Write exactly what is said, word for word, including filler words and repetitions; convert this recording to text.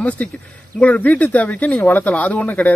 Domestic உங்களோட வீட்டு தேவைக்கு நீங்க வளர்த்தலாம், அது ஒன்றும் கிடையாது.